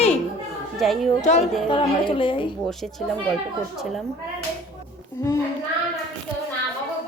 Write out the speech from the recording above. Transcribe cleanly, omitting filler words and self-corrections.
যাই হোক, এদের ঘরে বসেছিলাম, গল্প করছিলাম।